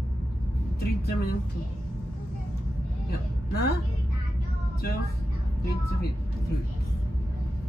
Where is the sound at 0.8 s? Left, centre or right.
Left.